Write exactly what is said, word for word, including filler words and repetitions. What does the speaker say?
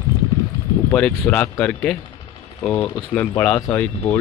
ऊपर एक सुराख करके और उसमें बड़ा सा एक बोल्ट।